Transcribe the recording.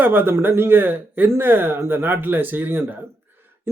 பார்த்தோம்னா நீங்கள் என்ன அந்த நாட்டில் செய்கிறீங்கன்னா.